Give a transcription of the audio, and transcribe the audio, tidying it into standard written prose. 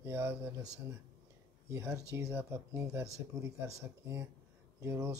प्याज है, लहसुन है, ये हर चीज़ आप अपनी घर से पूरी कर सकते हैं जो रोज़।